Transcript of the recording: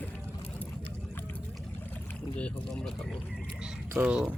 যাই হোক, আমরা খাবো। তো।